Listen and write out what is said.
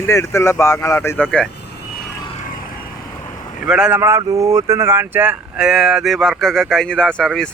അടുത്തുള്ള ഭാഗങ്ങളാട്ടോ ഇതൊക്കെ. ഇവിടെ നമ്മളാ ദൂരത്തുനിന്ന് കാണിച്ച അത് വർക്കൊക്കെ കഴിഞ്ഞതാ സർവീസ്.